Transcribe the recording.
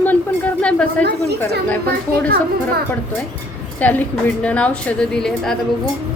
मन पण करत नाही, बसायचं पण करत नाही, पण थोडंसं फरक पडतोय त्या लिक्विडनं. औषधं दिलेत, आता बघू.